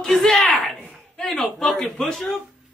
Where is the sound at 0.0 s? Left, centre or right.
Centre.